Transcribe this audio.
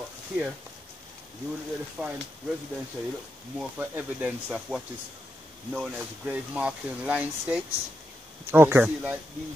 Here, you wouldn't really find residential. You look more for evidence of what is known as grave marking line stakes. Okay. You see like these.